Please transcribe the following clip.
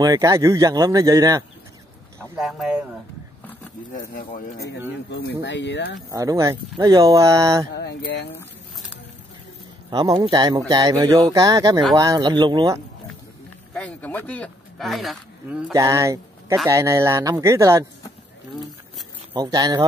Mê cá dữ dằn lắm nó gì nè. Ổng đang mê mà. Đi theo coi vậy. Hình như phương miền Tây vậy đó. Ờ đúng rồi, nó vô ở An Giang. Hổm ổng chài một chài mà vô cá mèo qua lạnh lùng luôn á. Cái mấy ký cái nè. Chài, cái chài này là 5 kg trở lên. Một chài này thôi.